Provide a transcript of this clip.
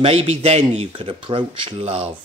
Maybe then you could approach love.